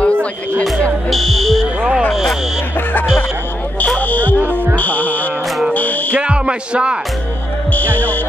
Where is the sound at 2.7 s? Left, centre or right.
Left.